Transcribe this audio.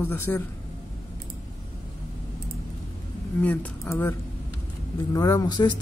De hacer. Miento, a ver, ignoramos esto.